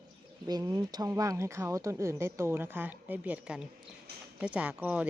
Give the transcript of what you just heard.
เว้นช่องว่างให้เขาต้นอื่นได้โตนะคะ ได้เบียดกัน จ๊ะจ๋าก็